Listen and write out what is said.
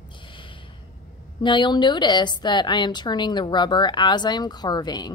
Now you'll notice that I am turning the rubber as I am carving.